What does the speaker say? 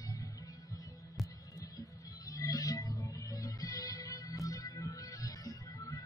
(no speech)